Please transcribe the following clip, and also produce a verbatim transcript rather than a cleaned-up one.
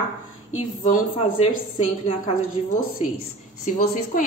E vão fazer sempre na casa de vocês. Se vocês conhecem